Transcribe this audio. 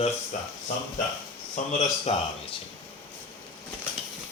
રસતા, સમતા, સમરસતા આવે છે.